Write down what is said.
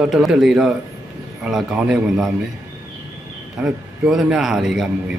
တလုံးတလေတော့ဟလာခေါင်းထဲဝင်သွားမယ်။ဒါပေမဲ့ပြောသမျှဟာတွေကမဝင်။